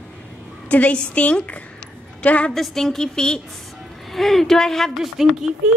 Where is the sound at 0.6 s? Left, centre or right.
Left.